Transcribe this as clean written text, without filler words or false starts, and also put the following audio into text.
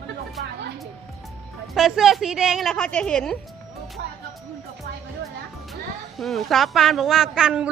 ใส่เสื้อสีแดงแล้วเขาจะเห็น สาวปานบอกว่ากัน